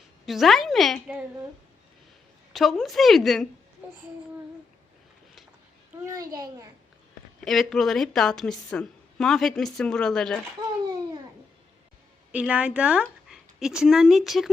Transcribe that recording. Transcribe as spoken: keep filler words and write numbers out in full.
Güzel mi? Çok mu sevdin? Evet, buraları hep dağıtmışsın. Mahvetmişsin buraları. İlayda, içinden ne çıkmış?